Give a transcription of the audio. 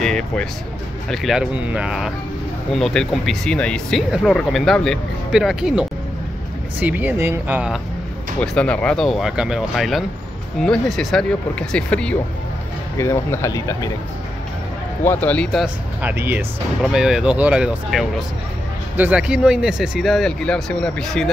Pues alquilar un hotel con piscina, y sí, es lo recomendable, pero aquí no. Si vienen a pues Tanah Rata o a Cameron Highland, no es necesario porque hace frío. Aquí tenemos unas alitas, miren. 4 alitas a 10, un promedio de $2, 2 euros. Entonces aquí no hay necesidad de alquilarse una piscina.